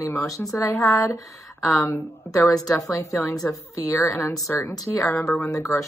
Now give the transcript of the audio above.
Emotions that I had. There was definitely feelings of fear and uncertainty. I remember when the grocery